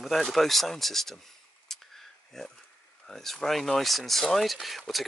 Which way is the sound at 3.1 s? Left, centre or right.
Centre.